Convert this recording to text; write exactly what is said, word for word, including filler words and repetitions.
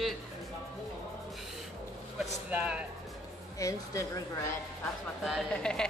What's that? Instant regret. That's what that is.